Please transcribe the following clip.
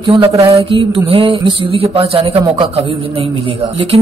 क्यों लग रहा है कि तुम्हें मिस यूवी के पास जाने का मौका कभी भी नहीं मिलेगा। लेकिन।